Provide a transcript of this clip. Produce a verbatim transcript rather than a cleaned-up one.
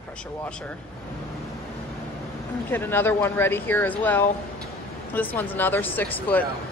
Pressure washer. Get another one ready here as well. This one's another six foot.